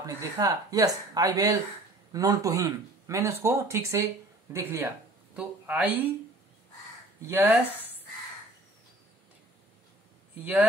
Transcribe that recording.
आपने देखा? Yes, I well known to him, मैंने उसको ठीक से देख लिया। तो I yes.